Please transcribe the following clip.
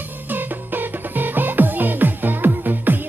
Ako'y.